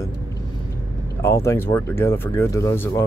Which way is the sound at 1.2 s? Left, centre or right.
Centre.